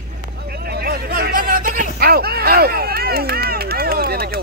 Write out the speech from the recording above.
¡Au! ¡Au! Tiene que.